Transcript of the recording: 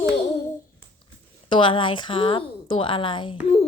ตัวอะไรครับ ตัวอะไร